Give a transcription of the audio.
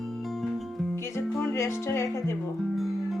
কিছুক্ষণ রেস্টে রেখে দেব।